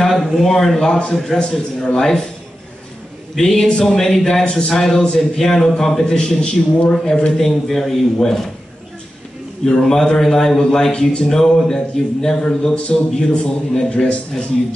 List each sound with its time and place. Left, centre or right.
0.0 s a sound: centre
0.4 s speech: centre
3.3 s speech: centre
7.3 s speech: centre
9.7 s speech: centre
11.2 s speech: centre